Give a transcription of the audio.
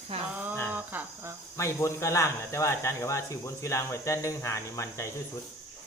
ค่ะ อ๋อค่ะอ่ะ ไม่บนก็ล่างแหละแต่ว่าอาจารย์ก็ว่าชื่อบนชื่อล่างไว้แต่15นี่มั่นใจที่สุด